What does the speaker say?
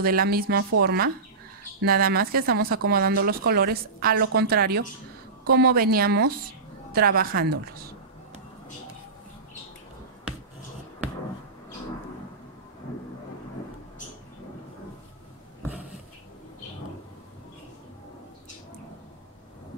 De la misma forma, nada más que estamos acomodando los colores a lo contrario como veníamos trabajándolos.